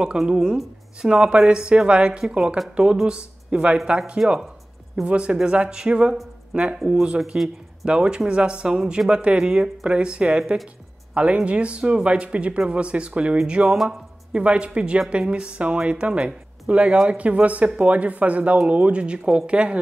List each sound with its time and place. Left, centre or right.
0.3 s a woman's voice: centre
5.0 s a woman's voice: right
10.2 s speech: centre
11.1 s a woman's voice: right